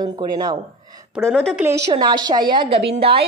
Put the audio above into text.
করে নাও। প্রণত ক্লেশ নাশায় গোবিন্দায়।